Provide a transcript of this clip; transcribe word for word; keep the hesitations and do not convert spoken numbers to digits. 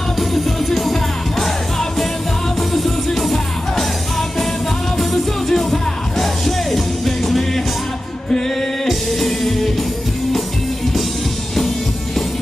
With a sociopath. I'm in love with a sociopath. I'm in love with a sociopath. She makes me happy.